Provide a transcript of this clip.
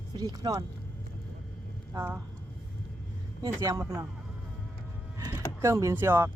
Flygplan อ๋อยินเสียงบ่พี่น้อง เครื่องบินสิออก